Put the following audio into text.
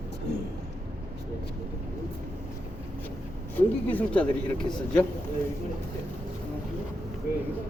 전기기술자들이 이렇게 쓰죠.